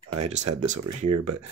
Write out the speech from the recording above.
I just had this over here, but